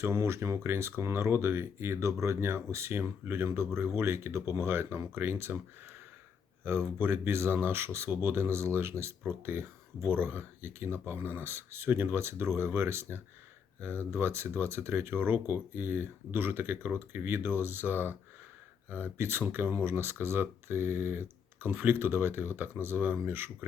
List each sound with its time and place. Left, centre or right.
0.0 s speech: right
6.7 s speech: right